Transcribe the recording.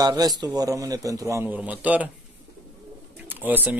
Iar restul vor rămâne pentru anul următor. O să-mi